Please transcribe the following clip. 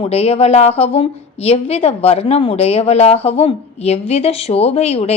உடையவளாகவும் எவ்வித வர்ணமுடையவளாகவும் எவ்வித சோபையுடைய.